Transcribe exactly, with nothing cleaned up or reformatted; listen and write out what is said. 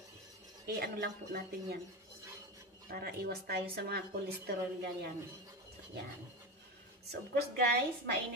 Eh, ano lang po natin yan. Para iwas tayo sa mga cholesterol yan. So, yan. So, of course guys, mainit.